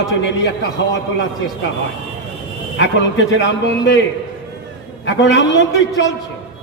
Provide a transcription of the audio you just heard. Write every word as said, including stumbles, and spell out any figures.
এলি একটা হাওয়া তোলার চেষ্টা হয়। এখন উঠেছে রাম মন্দির, এখন রাম মন্দির চলছে।